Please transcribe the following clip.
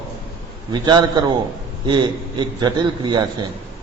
વિચાર કરવો એ એક જટિલ ક્રિયા છે.